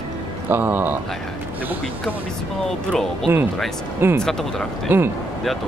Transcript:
ああ。はいはい。で、僕一回もミズノプロ持ったことないんですよ。使ったことなくて。で、あと。